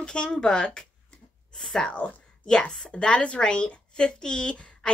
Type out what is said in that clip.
King book sell. Yes, that is right. 50.